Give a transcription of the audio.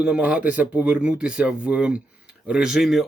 Намагатися повернутися в режимі.